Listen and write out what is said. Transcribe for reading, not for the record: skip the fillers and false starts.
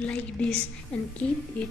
Like this and keep it.